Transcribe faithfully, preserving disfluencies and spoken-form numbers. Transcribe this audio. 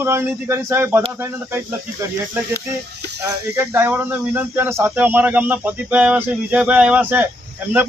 રણનીતિ કરી સાહેબ, બધા થઈને કંઈક નક્કી કરીએ. એટલે જેથી અ, એક એક ડ્રાઈવરોને વિનંતી અને સાથે અમારા ગામના પ્રદીપભાઈ આવ્યા છે, વિજયભાઈ આવ્યા છે, એમને.